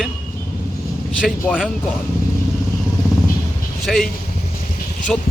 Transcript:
সেই ভয়ঙ্কর সেই।